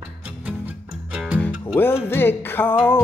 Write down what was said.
Well, they call.